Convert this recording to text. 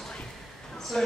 So.